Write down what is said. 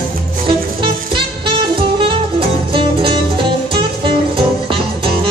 (no speech)